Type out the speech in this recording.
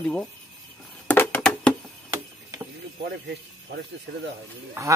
দিব। পরে ফরেস্টে ছেড়ে দেওয়া হয়।